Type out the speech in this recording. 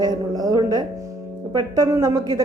പറയാനുള്ളൂ. അതുകൊണ്ട് പെട്ടെന്ന് നമുക്കിത്.